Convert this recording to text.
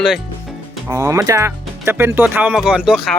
เลย อ๋อ มันจะเป็นตัวเทามาก่อนตัวขาว